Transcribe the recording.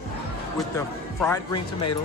With the fried green tomato.